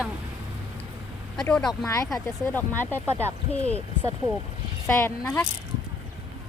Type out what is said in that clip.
มาดูดอกไม้ค่ะ จะซื้อดอกไม้ไปประดับที่สถูปแฟนนะคะ